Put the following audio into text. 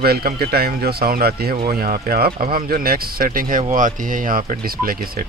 Welcome के time जो sound आती है वो यहाँ पे आप। अब हम जो नेक्स्ट सेटिंग है वो आती है यहाँ पे डिस्प्ले की सेटिंग।